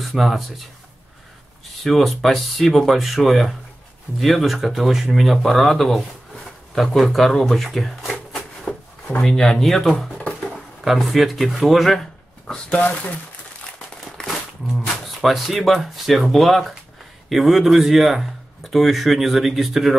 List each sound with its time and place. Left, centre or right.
0.0 s speech: centre
1.8 s speech: centre
9.2 s speech: centre
12.6 s speech: left
15.1 s speech: centre